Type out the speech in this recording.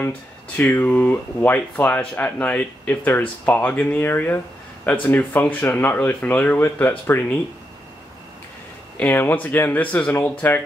To white flash at night if there is fog in the area. That's a new function I'm not really familiar with, but that's pretty neat. And once again, this is an Oldtec.